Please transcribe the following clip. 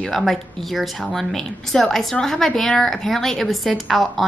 I'm like, you're telling me. So I still don't have my banner. Apparently it was sent out on